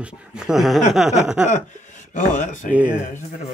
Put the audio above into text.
Oh, that thing, yeah, it's a bit of a